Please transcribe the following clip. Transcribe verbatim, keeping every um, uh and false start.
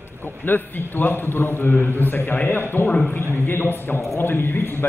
Il compte neuf victoires tout au long de, de sa carrière, dont le prix du Muguet, donc c'était en, en deux mille huit. Il bat